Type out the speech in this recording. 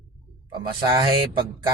Pamasahe, pagkain.